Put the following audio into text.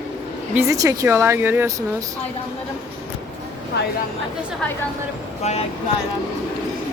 Bizi çekiyorlar, görüyorsunuz. Hayranlarım. Hayranlar. Arkadaşlar, hayranlarım. Bayağı güzel hayranlarım.